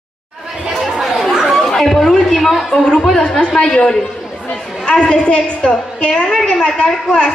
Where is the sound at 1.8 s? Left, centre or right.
Centre.